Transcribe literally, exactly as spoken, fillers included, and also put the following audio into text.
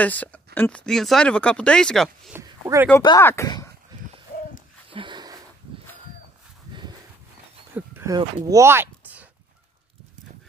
This the inside of a couple days ago. We're gonna go back. What?